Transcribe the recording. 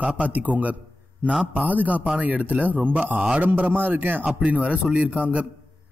காப்பாத்திக்கோங்க, நான் பாதுகாப்பான இடத்துல ரொம்ப ஆடம்பரமா இருக்கேன் அப்படின்னு வர சொல்லியிருக்காங்க.